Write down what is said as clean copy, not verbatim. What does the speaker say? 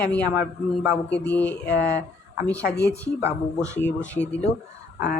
আমি আমার বাবুকে দিয়ে আমি সাজিয়েছি, বাবু বসিয়ে বসিয়ে দিল।